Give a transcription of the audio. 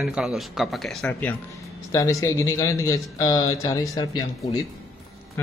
Kalau nggak suka pakai strap yang stainless kayak gini, kalian tinggal cari strap yang kulit.